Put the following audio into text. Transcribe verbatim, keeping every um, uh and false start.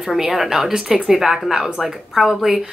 For me, I don't know, it just takes me back, and that was like probably